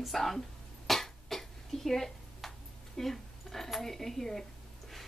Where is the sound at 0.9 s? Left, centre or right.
Centre.